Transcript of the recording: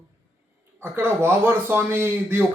అక్కడ వావర్ స్వామిది.